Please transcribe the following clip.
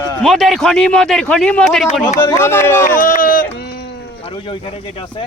মদের খনি, মদের খনি, মদের খনি। আর ওই যে ওইখানে যেটা আছে।